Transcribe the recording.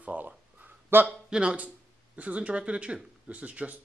Follow. But, you know, this isn't directed at you. This is just